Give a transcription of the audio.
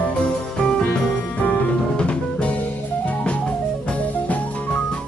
(no speech)